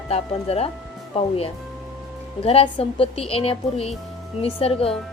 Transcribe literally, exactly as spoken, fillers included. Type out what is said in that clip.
आता आपण जरा पाहूया. घरात संपत्ती येण्यापूर्वी निसर्ग.